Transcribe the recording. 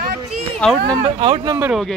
Out number हो गया।